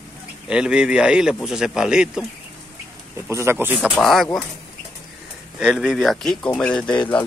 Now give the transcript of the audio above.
Él vive ahí, le puse ese palito, le puse esa cosita para agua. Él vive aquí, come desde la